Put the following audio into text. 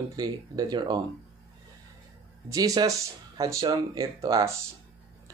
Than your own. Jesus had shown it to us.